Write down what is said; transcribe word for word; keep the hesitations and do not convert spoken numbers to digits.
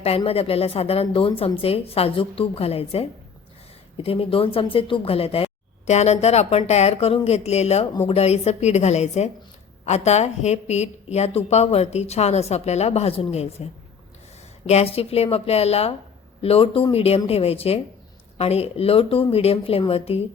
पॅनमध्ये आपल्याला साधारण दोन चमचे साजूक तूप घालायचं आहे. इथे मी दोन चमचे तूप घालत आहे. त्यानंतर आपण तयार करून घेतलेलं मुगडाळीचं पीठ घालायचं आहे. आता हे पीठ या तुपावरती छान असं आपल्याला भाजून घ्यायचं आहे. गॅसची फ्लेम आपल्याला low to medium ठेवायची आहे आणि low to medium फ्लेमवरती.